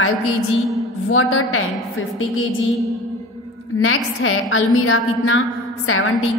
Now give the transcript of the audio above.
kg, water tank 50 kg। Next है अलमीरा कितना? 70।